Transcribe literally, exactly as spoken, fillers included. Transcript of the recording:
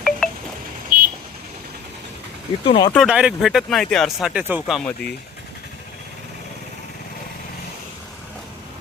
इथून auto direct भेटत नाही ते साठे चौकामध्ये.